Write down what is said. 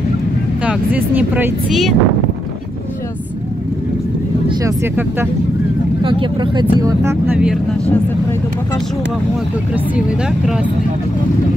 Так, здесь не пройти. Сейчас я как-то... Как я проходила? Так, наверное. Сейчас я пройду, покажу вам. Ой, какой красивый, да, красный.